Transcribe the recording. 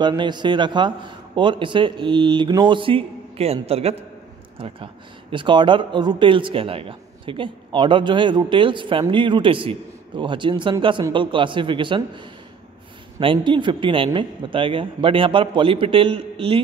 करने से रखा और इसे लिग्नोसी के अंतर्गत रखा। इसका ऑर्डर रूटेल्स कहलाएगा। ठीक है, ऑर्डर जो है रूटेल्स, फैमिली रूटेसी। तो हचिनसन का सिंपल क्लासिफिकेशन 1959 में बताया गया, बट यहाँ पर पॉलीपिटेली